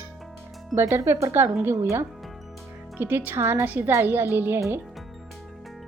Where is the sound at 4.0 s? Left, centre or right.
Right.